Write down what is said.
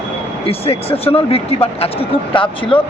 It's exceptional victory, but আজকে খুব tough ছিল।